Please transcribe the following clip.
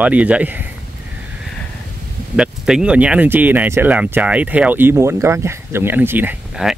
Đi dãy. Đặc tính của nhãn hương chi này sẽ làm trái theo ý muốn các bác nhé. Dòng nhãn hương chi này. Đấy.